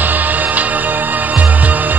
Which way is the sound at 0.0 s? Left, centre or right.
Right.